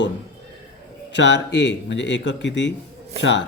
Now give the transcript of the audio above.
2. 4 ए म्हणजे एकक किती? 4.